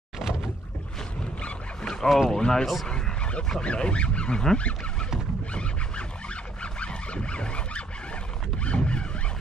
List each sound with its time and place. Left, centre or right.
2.0 s speech: centre
2.3 s speech: centre
2.6 s speech: centre
3.6 s speech: left
5.5 s a sound: left
8.6 s zipper: left